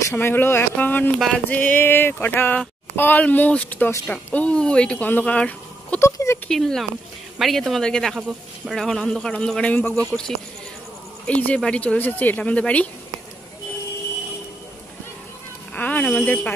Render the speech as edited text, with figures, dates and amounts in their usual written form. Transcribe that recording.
সময় হলো এখন বাজে কটা, অলমোস্ট 10টা। ও এইটুকু অন্ধকার, কত কি যে কিনলাম, বাড়ি গিয়ে তোমাদেরকে দেখাবো। বাট এখন অন্ধকার অন্ধকার আমি বকবক করছি। এই যে বাড়ি চলে এসেছি, এটা আমাদের বাড়ি। আর আমাদের